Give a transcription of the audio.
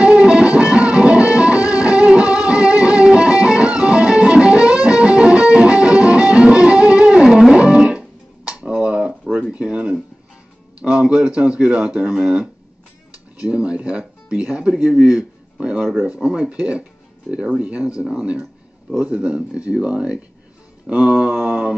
A la Roy Buchanan. Oh, I'm glad it sounds good out there, man. Jim, I'd be happy to give you my autograph or my pick. It already has it on there. Both of them, if you like.